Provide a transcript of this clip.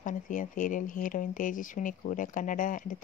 Anasuya serial heroine Tejaswini కూడా Kannada and.